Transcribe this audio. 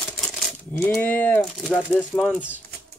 Yeah, we got this month's.